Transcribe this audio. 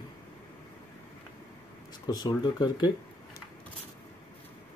इसको सोल्डर करके।